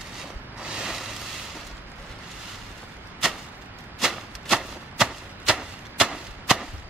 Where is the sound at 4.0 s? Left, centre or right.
Centre.